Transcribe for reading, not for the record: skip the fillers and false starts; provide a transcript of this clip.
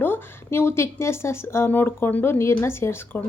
ನೀವು ತಿಕ್ನೆಸ್ನ ನೋಡಿಕೊಂಡು ನೀರನ್ನ ಸೇರಿಸ್ಕೊಂಡು.